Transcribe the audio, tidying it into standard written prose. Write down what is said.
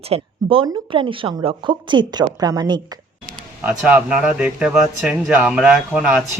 বন্যপ্রাণী সংরক্ষক চিত্র প্রামাণিক। আচ্ছা, আপনারা দেখতে পাচ্ছেন যে আমরা এখন আছি।